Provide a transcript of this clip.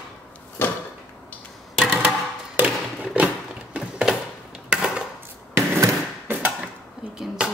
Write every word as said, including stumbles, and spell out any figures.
You can see.